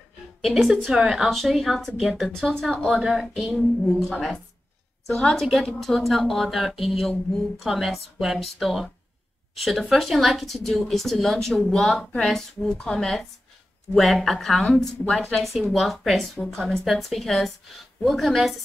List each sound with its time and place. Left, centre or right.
0.4 s speech: centre
2.0 s a woman's voice: centre